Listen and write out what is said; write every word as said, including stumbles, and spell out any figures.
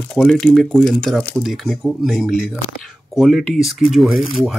Quality में कोई अंतर आपको देखने को नहीं मिलेगा। क्वालिटी इसकी जो है वो।